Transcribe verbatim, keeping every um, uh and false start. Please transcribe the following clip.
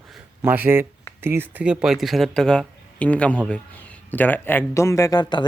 মাসে তিরিশ থেকে পঁয়ত্রিশ হাজার টাকা ইনকাম হবে। যারা একদম বেকার তাদের।